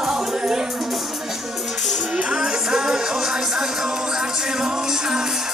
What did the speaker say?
Tak zakochać, zakochać się można.